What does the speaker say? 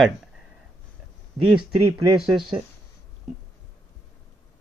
These three places.